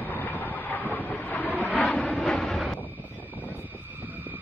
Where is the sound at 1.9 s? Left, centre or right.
Centre.